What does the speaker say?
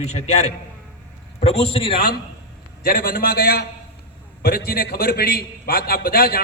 છે. ત્યારે પ્રભુ શ્રી રામ જ્યારે વનમાં ગયા, ભરતજીને ખબર પડી, વાત આપ બધા જાણો.